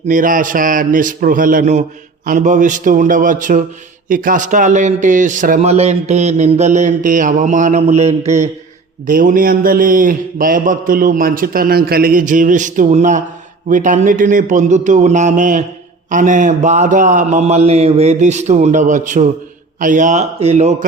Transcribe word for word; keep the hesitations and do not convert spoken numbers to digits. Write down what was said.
నిరాశ, నిస్పృహలను అనుభవిస్తూ ఉండవచ్చు. ఈ కష్టాలేంటి, శ్రమలేంటి, నిందలేంటి, అవమానములేంటి, దేవుని అందలి భయభక్తులు మంచితనం కలిగి జీవిస్తూ ఉన్న వీటన్నిటినీ పొందుతూ ఉన్నామే అనే బాధ మమ్మల్ని వేధిస్తూ ఉండవచ్చు. అయ్యా, ఈ లోక.